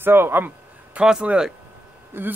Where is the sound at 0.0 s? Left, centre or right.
Right.